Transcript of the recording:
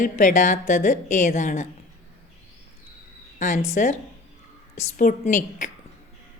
പെടാത്തത് ഏതാണ്? Answer Sputnik.